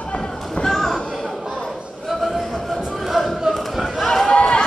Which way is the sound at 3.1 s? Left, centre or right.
Centre.